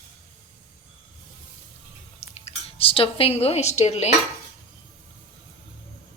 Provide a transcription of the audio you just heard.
Stuffing ಇಷ್ಟಿರಲಿ.